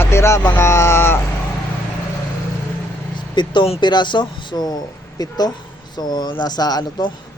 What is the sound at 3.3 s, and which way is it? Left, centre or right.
Speech, left.